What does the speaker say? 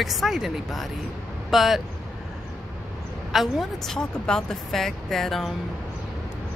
Excite anybody, but I want to talk about the fact that